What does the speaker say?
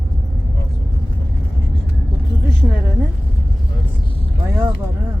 Az sonra 33 nerenin? Mersin. Bayağı var ha.